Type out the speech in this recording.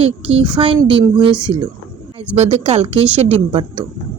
কি ফাইন ডিম হয়েছিল। আজ বাদে কালকেই সে ডিম পারত।